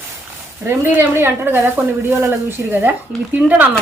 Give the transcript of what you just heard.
Remedy remedy అంటాడు కదా, కొన్ని వీడియోలలో చూసిరు కదా, ఇవి తింటాడు.